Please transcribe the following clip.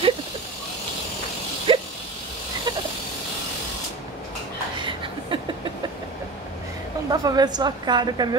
Não dá pra ver sua cara, eu quero ver.